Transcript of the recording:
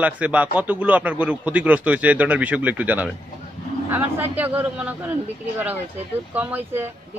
লাগছে বা কতগুলো আপনার গরু ক্ষতিগ্রস্ত হয়েছে, এই ধরনের বিষয়গুলো একটু জানাবেন। আমার 4টা গরু মনে করেন বিক্রি করা হয়েছে, দুধ কম হয়েছে।